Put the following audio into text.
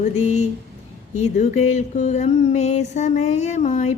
ഇതു കേൾക്കുകമ്മേ സമയമായി.